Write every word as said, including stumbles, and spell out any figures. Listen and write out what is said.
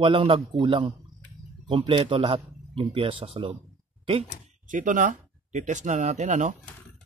Walang nagkulang. Kompleto lahat yung pyesa sa loob. Okay? So ito na, titest na natin ano.